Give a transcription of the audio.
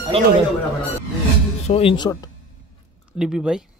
So in short, ડીપીભાઈ.